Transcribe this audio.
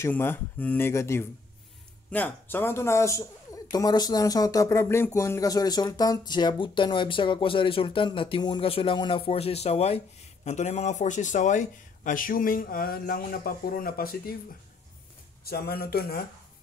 Assume a negative. Na, samanto na tomaros tano sa oto a problem, kowan ka so resultant, siyabot tano a bisa ka kowa sa resultant, na timoon ka so langon a forces sa Y. Na antonaa i manga forces sa Y, assuming langon a paporo na positive. Samanoto na